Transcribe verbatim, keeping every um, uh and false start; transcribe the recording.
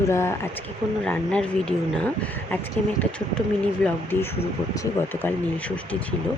বন্ধুরা, আজকে কোনো রান্নার ভিডিও না, আজকে আমি একটা ছোট্ট মিনি ভ্লগ দিয়ে শুরু করছি। গতকাল নীলষষ্ঠী ছিল।